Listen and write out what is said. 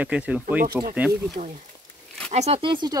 Já cresceu, não foi? Em pouco tempo. Aqui, Vitória. Aí só tem esses dois.